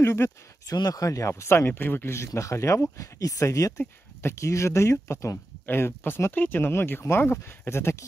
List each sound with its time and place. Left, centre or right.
0.0 s speech: left
0.7 s speech: left
1.3 s speech: left
5.7 s speech: left